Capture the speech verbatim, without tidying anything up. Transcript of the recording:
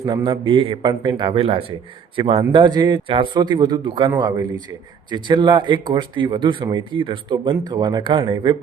નામના બે એપાર્ટમેન્ટ આવેલા છે, જેમાં અંદાજે ચારસોથી વધુ દુકાનો આવેલી છે, જે છેલ્લા એક વર્ષથી વધુ સમયથી રસ્તો બંધ થવાના કારણે વેપાર.